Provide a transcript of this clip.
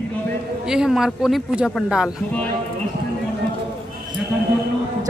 ये है मारकोनी पूजा पंडाल।